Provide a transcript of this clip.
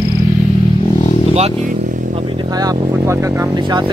तो बाकी अभी दिखाया आपको फुटपाथ का काम निशात।